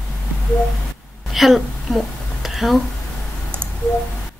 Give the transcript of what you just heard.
Hello. What the hell?